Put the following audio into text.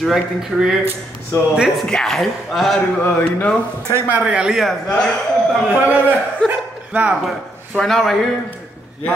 Directing career. So this guy, I had to, you know, take my regalías. Nah, but so right now, right here, yeah.